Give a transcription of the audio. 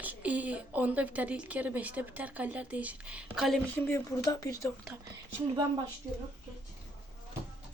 İyi, 10'da biter ilk yarı, 5'te biter, kaleler değişir. Kalemizin biri burada, biri de orada. Şimdi ben başlıyorum. Geç.